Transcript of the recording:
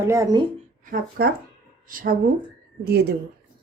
আমি half cup সাবু দিয়ে দেব।